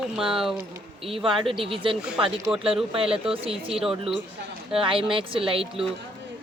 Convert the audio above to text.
మా ఈ వార్డు డివిజన్కు 10 కోట్ల రూపాయలతో సీసీ రోడ్లు, ఐమాక్స్ లైట్లు.